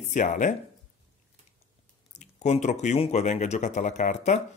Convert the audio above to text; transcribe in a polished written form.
Iniziale, contro chiunque venga giocata la carta.